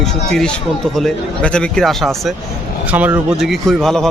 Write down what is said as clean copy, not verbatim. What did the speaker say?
230 পর্যন্ত হলে বেচা বিক্রির আশা আছে। খামারের উপযোগী খুবই ভালো ভালো।